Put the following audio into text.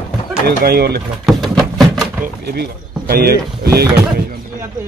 एक गाय और लिखना, तो ये भी गाय है, ये गाय है।